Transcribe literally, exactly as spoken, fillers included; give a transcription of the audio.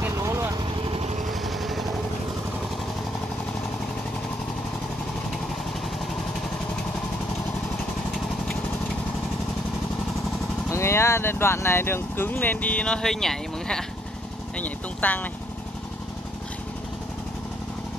Cái lúa luôn. Mọi người nhá, đoạn này đường cứng nên đi nó hơi nhảy mọi người ạ. Hơi nhảy tung tăng này.